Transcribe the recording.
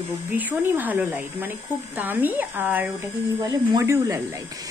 ভীষণই ভালো লাইট, মানে খুব দামি, আর ওটাকে কি বলে মডিউলার লাইট।